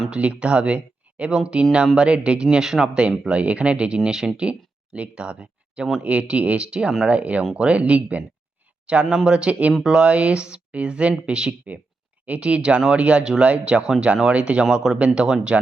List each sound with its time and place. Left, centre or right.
0.1 s speech: right
2.0 s speech: right